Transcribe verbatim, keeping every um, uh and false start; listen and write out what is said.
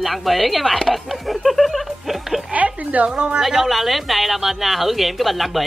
Lặn biển các bạn. Ép tin được luôn á. Nói chung là clip này là mình thử nghiệm cái bình lặn biển.